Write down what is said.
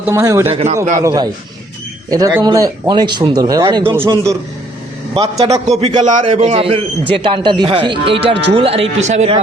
তো মানে ওইটা থেকেও দেখেন আপনার ভালো ভাই, এটা তো মনে হয় অনেক সুন্দর ভাই, অনেক একদম সুন্দর। বাচ্চাটা কপি কালার এবং আপনার যে টানটা দিচ্ছি এইটার ঝুল আর এই পিসাবের।